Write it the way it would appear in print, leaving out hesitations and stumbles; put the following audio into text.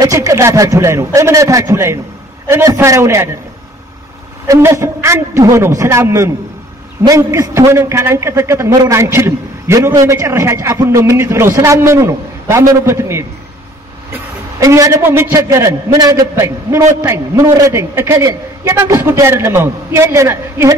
እጭንቅላታችሁ ላይ ነው፣ እምነታችሁ ላይ ነው፣ መሳሪያው ላይ አይደለም። እነሱ አንድ ሆነው ስላመኑ መንግስት ሆነን ካላንቀጠቀጥን መኖር አንችልም፣ የኑሮ የመጨረሻ ጫፉን ነው የምንይዝ ብለው ስላመኑ ነው ባመኑበት የሚሄዱ። እኛ ደግሞ ምን ቸገረን፣ ምን አገባኝ፣ ምን ወጣኝ፣ ምን ወረደኝ፣ እከሌን የመንግስት ጉዳይ አይደለም። አሁን ይህን።